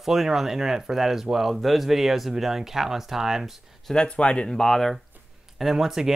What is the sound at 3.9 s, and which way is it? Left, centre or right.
Speech, centre.